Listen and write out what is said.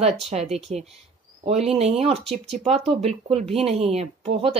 अच्छा है। देखिए ऑयली नहीं है और चिपचिपा तो बिल्कुल भी नहीं है, बहुत।